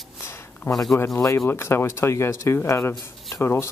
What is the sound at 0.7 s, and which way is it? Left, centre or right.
Speech, centre.